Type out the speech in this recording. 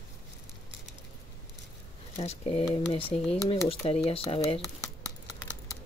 Las que me seguís me gustaría saber.